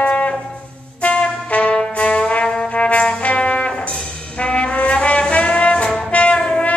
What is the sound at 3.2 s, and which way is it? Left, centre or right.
Music, left.